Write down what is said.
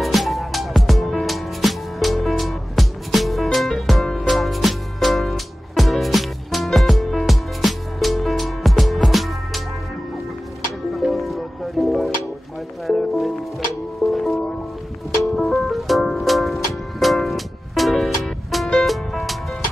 It's supposed to go 35, but with my fat ass, maybe 30, 31.